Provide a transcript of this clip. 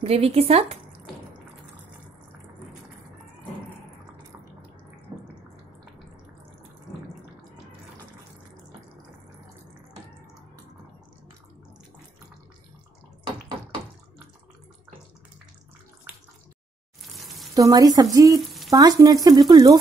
Gravy के साथ। तो हमारी सब्जी 5 मिनट से बिल्कुल लो